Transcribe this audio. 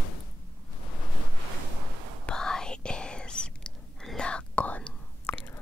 Pi is lakon.